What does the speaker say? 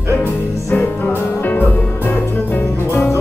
Et puis c'est à peu près tout.